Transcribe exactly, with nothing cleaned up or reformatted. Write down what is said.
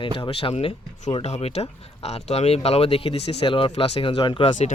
এটা হবে সামনে, পুরোটা হবে এটা। আর তো আমি ভালোভাবে দেখিয়ে দিচ্ছি, সালোয়ার প্লাস এখানে জয়েন করা আছে এটা।